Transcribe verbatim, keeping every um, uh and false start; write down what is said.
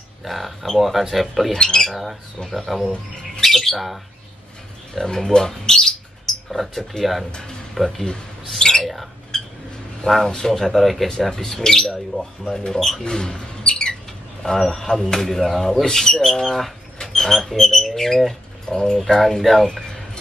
Nah, kamu akan saya pelihara, semoga kamu betah dan membuat kerejekian bagi saya. Langsung saya taruh ya guys ya. Bismillahirrahmanirrahim. Alhamdulillah, wis ah, akhirnya ong kandang.